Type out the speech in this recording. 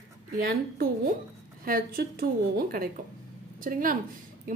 N2வும் H2Oவும் கிடைக்கும். சரிங்களா?